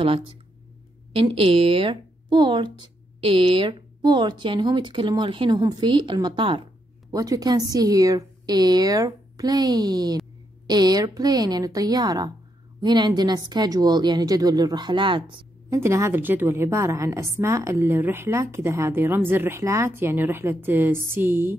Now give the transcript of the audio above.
In airport. Airport يعني هم يتكلمون الحين وهم في المطار. What we can see here, airplane. Airplane يعني طيارة. وهنا عندنا schedule يعني جدول للرحلات. عندنا هذا الجدول عبارة عن أسماء الرحلة كذا، هذه رمز الرحلات يعني رحلة C.